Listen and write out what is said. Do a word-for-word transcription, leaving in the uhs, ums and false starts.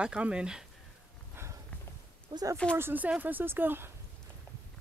Like I'm in, what's that forest in San Francisco?